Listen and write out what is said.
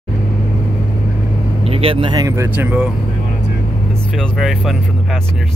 You're getting the hang of it, Jimbo. What do you want to do? This feels very fun from the passenger